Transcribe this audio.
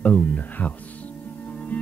Own house.